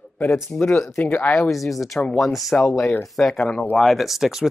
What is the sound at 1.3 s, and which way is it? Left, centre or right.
Speech, centre.